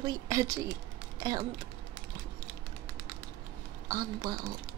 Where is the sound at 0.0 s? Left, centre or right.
Centre.